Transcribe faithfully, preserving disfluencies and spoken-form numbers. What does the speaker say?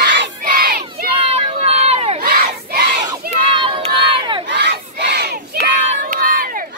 Shallow water! Shallow water! Shallow water!